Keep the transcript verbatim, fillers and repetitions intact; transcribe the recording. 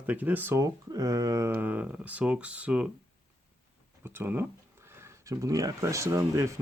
De soğuk e, soğuk su butonu. Şimdi bunu yaklaştıralım Defne.